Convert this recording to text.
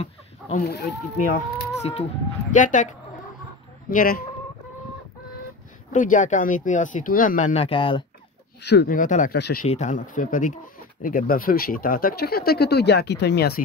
Amúgy, hogy itt mi a szitu. Gyertek! Gyere! Tudják ám itt mi a szitu, nem mennek el. Sőt, még a telekre se sétálnak föl, pedig régebben fölsétáltak, csak hát ők tudják itt, hogy mi a szitu.